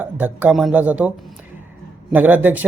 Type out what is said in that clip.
धक्का मानला जातो. नगराध्यक्ष.